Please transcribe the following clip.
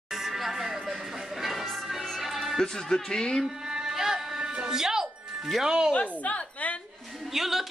Not her, but the private house. This is the team. Yep. Yo! Yo! What's up, man? You look.